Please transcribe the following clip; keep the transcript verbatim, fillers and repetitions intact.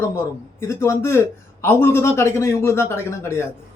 வரும். இதுக்கு வந்து அவங்களுக்கு தான் கிடைக்கணும், இவங்களுக்கு தான் கிடைக்கணும் கிடையாது.